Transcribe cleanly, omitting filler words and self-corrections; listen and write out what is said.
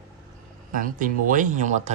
ហ្នឹងទី1ខ្ញុំអត់ត្រូវ។